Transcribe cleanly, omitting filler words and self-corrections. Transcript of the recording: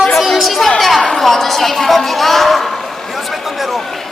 선수 시상대 앞으로 와주시기 바랍니다. 연습했던 대로.